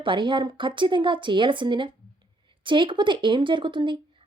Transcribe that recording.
పరిహారం ఖచ్చితంగా చేయాల్సిందేనా? చేయకపోతే ఏం జరుగుతుంది?